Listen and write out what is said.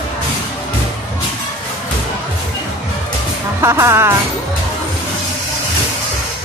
Ha ha.